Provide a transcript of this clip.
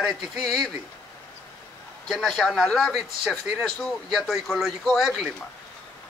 Παραιτηθεί ήδη και να έχει αναλάβει τις ευθύνες του για το οικολογικό έγκλημα.